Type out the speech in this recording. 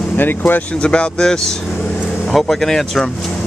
Any questions about this? I hope I can answer them.